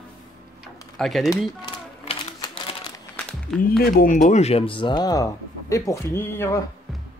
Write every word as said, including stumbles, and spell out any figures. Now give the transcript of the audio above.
Académie. Les bonbons, j'aime ça. Et pour finir,